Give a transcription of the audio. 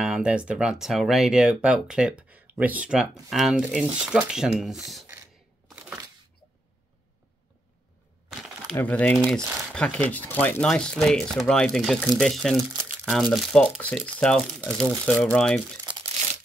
And there's the Radtel radio, belt clip, wrist strap and instructions. Everything is packaged quite nicely. It's arrived in good condition, and the box itself has also arrived.